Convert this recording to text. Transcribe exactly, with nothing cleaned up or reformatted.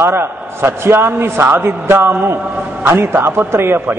సత్యాన్ని సాధిద్దాము అని తాపత్రయపడి.